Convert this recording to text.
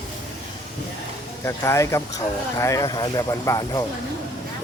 ก็ขายกับข้าวขายอาหารแบบบ้านๆเฮา